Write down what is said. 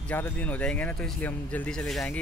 ज़्यादा दिन हो जाएंगे ना, तो इसलिए हम जल्दी चले जाएंगे।